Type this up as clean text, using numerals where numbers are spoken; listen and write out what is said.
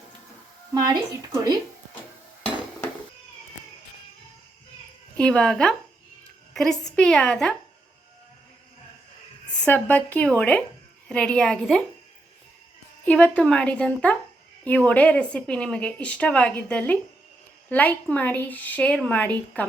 ಮಾಡಿ ಇಟ್ಕೊಳ್ಳಿ. ಇವಾಗ ಕ್ರಿಸ್ಪಿಯಾದ ಸಬ್ಬಕ್ಕಿ ವಡೆ ರೆಡಿಯಾಗಿದೆ. ಇವತ್ತು ಮಾಡಿದಂಥ ಈ ವಡೆ ರೆಸಿಪಿ ನಿಮಗೆ ಇಷ್ಟವಾಗಿದ್ದಲ್ಲಿ ಲೈಕ್ ಮಾಡಿ, ಶೇರ್ ಮಾಡಿ, ಕಮೆಂಟ್.